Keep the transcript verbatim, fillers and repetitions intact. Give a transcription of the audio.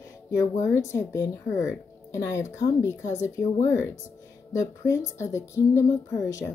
Your words have been heard, and I have come because of your words. The prince of the kingdom of Persia.